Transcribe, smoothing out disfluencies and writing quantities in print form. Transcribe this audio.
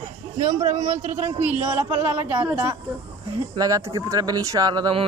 Non proprio molto tranquillo, la palla alla gatta. La gatta che potrebbe lisciarla da un momento.